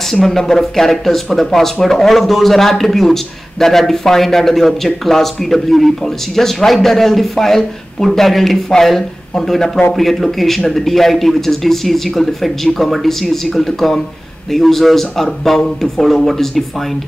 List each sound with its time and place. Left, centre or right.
0.1 s speech: centre